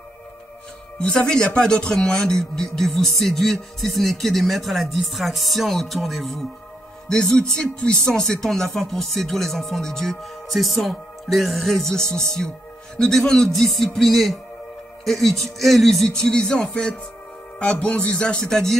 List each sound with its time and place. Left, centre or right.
0.9 s a man's voice: centre
7.1 s a man's voice: centre
17.6 s music: centre